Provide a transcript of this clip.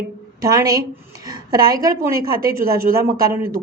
ઠાણે, રાયગઢ, પુણે ખાતે જુદા જુદા મકાનોની.